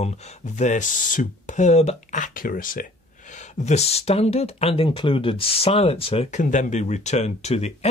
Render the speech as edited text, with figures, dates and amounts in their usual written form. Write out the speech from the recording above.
Their superb accuracy. The standard and included silencer can then be returned to the